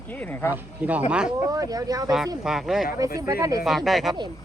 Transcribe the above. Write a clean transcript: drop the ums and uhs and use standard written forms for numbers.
กี้นี่ครับ พี่น้องมา โอ้เดี๋ยวเดี๋ยวเอาไป ฝาก ซิม ฝากเลย เอาไปซิมบ่ทันได้ ฝากได้ครับ ซิม